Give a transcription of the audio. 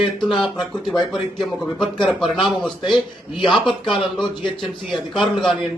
ఎత్తున ప్రకృతి వైపరీత్యం, ఒక విపత్కర పరిణామం వస్తే ఈ ఆపత్కాలంలో జిహెచ్ఎంసీ అధికారులు కానివ్వండి.